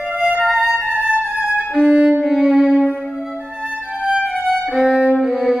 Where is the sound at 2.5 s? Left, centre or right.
Right.